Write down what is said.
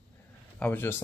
I was just